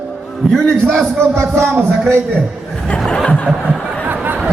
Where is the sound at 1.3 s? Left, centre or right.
Right.